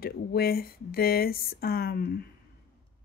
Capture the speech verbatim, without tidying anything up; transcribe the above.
With this um,